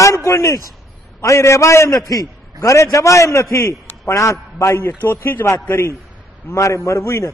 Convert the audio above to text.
કુળની જ, અહીં રહેવાય એમ નથી, ઘરે જવાય એમ નથી. પણ આ બાઈએ ચોથી જ વાત કરી, મારે મરવું નથી.